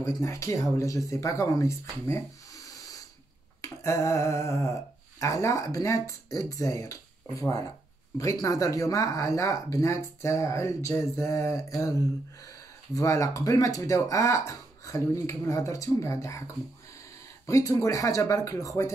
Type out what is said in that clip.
بغيت نحكيها ولا je sais pas comment m'exprimer على بنات الجزائر. Voilà، بغيت نهضر اليوم على بنات تاع الجزائر. Voilà، قبل ما تبداو خلوني نكمل هضرتي ومن بعد حكموا. بغيت نقول حاجة برك للخوات.